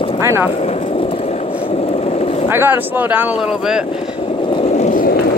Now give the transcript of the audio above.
I know. I gotta slow down a little bit.